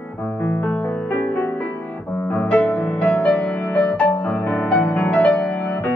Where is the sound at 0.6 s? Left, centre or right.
Left.